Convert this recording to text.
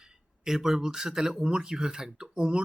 এরপরে বলতেছে তাহলে ওমর কিভাবে থাকবে? তো ওমর।